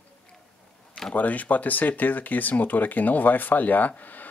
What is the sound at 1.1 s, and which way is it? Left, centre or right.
Speech, left.